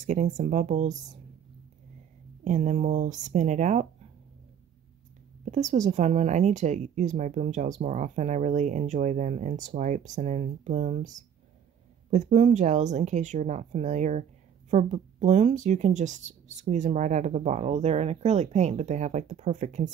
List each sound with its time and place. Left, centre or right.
0.0 s speech: right
2.4 s speech: right
5.4 s speech: right